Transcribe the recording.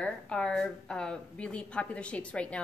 Are really popular shapes right now.